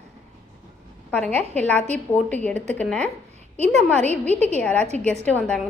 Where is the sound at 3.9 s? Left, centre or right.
Right.